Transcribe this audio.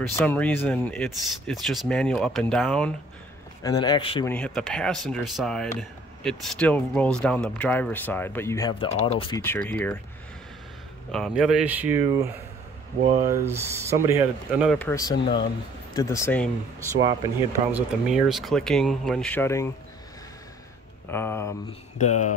For some reason, it's just manual up and down. And then actually when you hit the passenger side, it still rolls down the driver's side, but you have the auto feature here. The other issue was somebody had another person did the same swap, and he had problems with the mirrors clicking when shutting. The